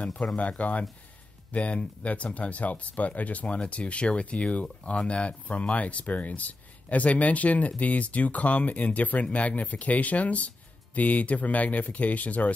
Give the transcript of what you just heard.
And put them back on, then that sometimes helps. But I just wanted to share with you on that from my experience. As I mentioned, these do come in different magnifications. The different magnifications are